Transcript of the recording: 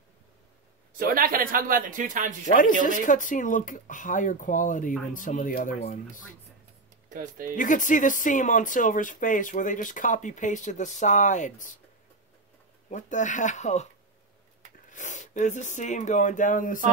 So we're not going to talk about the two times you tried to kill me? Why does this cutscene look higher quality than some of the other ones? Because they... You could see the seam on Silver's face where they just copy-pasted the sides. What the hell? There's a seam going down the side.